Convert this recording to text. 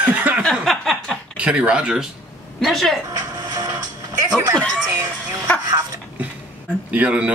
Kenny Rogers. No shit. If you manage a team, you have to. You gotta know.